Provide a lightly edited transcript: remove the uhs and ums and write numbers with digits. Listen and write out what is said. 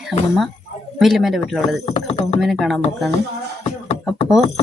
അമ്മമ്മ വല്യമ്മേന്റെ വീട്ടിലുള്ളത്. അപ്പോൾ അമ്മേനെ കാണാൻ പോക്കാണ്. അപ്പോൾ.